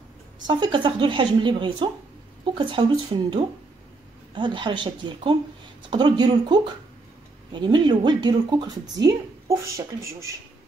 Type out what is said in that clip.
صافي كتاخذوا الحجم اللي بغيتو وكتحاولوا تفندوا هاد الحريشات ديالكم. تقدروا ديروا الكوك، يعني من الأول ديروا الكوك في التزيين وفي الشكل بجوج.